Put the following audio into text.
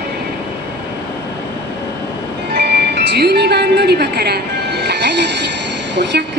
12番乗り場から輝き。